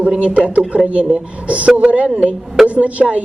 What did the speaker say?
Суверенітету України. Суверенний означає.